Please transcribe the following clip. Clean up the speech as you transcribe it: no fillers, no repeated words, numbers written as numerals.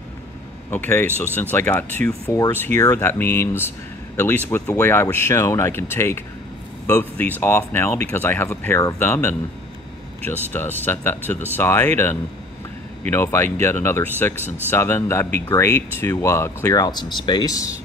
Okay, so since I got 2 4s here, that means, at least with the way I was shown, I can take both of these off now because I have a pair of them, and just set that to the side. And, you know, if I can get another 6 and 7, that'd be great to clear out some space.